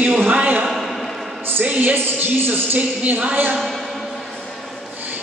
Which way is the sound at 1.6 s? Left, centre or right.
Right.